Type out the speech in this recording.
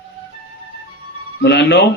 मुलांनो.